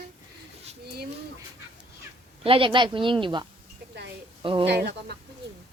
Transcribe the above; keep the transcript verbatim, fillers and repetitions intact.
ยิ้ม แล้วอยากได้ผู้หญิงอยู่บ่ จักใด โอ้ ใจเราก็มักผู้หญิง